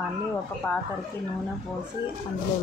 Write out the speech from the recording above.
ఒక పాత్రకి నూనె పోసి అందులో.